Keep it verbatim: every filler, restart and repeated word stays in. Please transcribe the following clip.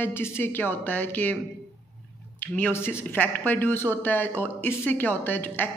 जिससे क्या होता है कि meiosis effect produce होता है और इससे क्या होता है, जो।